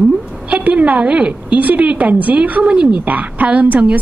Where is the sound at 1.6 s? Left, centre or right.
Right.